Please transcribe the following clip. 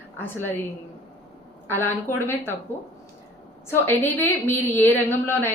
అసలు అది అలా అనుకోవడమే తప్పు. సో ఎనీవే, మీరు ఏ రంగంలోనైనా.